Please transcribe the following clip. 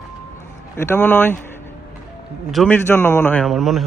এটা মনে হয় জমির জন্য মনে হয়, আমার মনে।